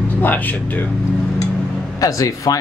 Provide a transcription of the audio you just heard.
So that should do. As a final